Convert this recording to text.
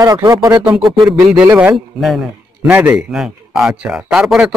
2018 ପରେ ତମକୁ ଫିର ବିଲ୍ ଦେଲେ ଭାଇ? ନାଇଁ, ନାଇଁ। ନାଇଁ ଦେଇ? ନାଇଁ। ଆଚ୍ଛା, ତାରପରେ।